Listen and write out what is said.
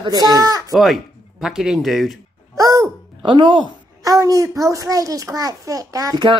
Oi, pack it in, dude. Oh! Enough! Our new post lady's quite fit, Dad. You can't.